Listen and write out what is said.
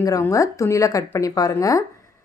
துணியில் கட் பண்ணி பாருங்கள்.